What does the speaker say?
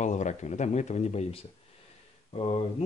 В раковины, да, мы этого не боимся. Ну,